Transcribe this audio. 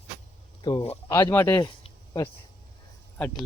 તો આજ માટે બસ આટલું.